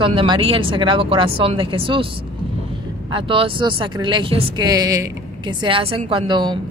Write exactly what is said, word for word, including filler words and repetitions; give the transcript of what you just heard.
De María, el Sagrado Corazón de Jesús, a todos esos sacrilegios que, que se hacen cuando.